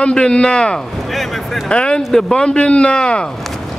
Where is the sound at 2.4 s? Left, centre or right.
Left.